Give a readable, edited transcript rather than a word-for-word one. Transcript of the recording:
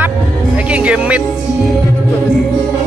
Iki nggih mit.